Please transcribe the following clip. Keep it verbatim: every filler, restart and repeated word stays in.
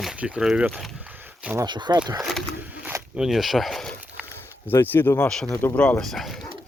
Такий краєвид на нашу хату. Ну ні, ще зайці до нас ще не добралися.